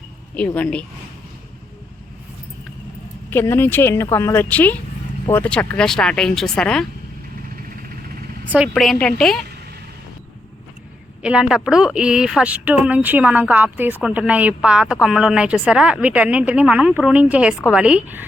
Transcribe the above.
ఇవిగోండి, కింద నుంచి ఎన్ని కొమ్మలు వచ్చి పూత చక్కగా స్టార్ట్ అయింది చూసారా. సో ఇప్పుడు ఏంటంటే ఇలాంటప్పుడు ఈ ఫస్ట్ నుంచి మనం కాపు తీసుకుంటున్న ఈ పాత కొమ్మలు ఉన్నాయి చూసారా, వీటన్నింటినీ మనం ప్రూనింగ్ చేసుకోవాలి.